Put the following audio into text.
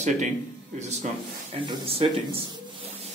Setting, we're just going to enter the settings.